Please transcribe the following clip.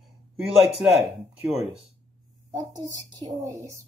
Who you like today? I'm curious. What is curious?